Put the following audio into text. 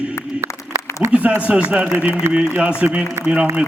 Bu güzel sözler dediğim gibi Yasemin Mirahmet.